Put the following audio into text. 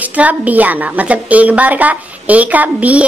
Extra B आना, मतलब एक बार का ए का बी।